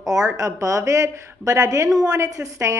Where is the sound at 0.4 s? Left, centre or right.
Right.